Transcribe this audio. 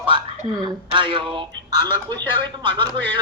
ಅಯ್ಯೋ, ಆಮೇಲೆ ಖುಷಿ ಆಗೋಯ್ತು ಮಗನ್ಗೂ.